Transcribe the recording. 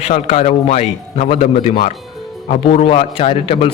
സാക്ഷാത്കാരവുമായി നവദമ്പതിമാർ. അപൂർവ ചാരിറ്റബിൾ.